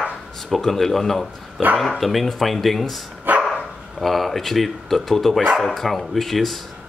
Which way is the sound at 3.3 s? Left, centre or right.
Right.